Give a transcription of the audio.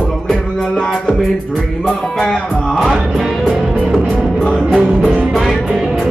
I'm living the life I've been dreaming about. A hot I need a spanking.